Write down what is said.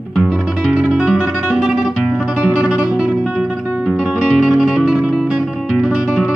(no speech)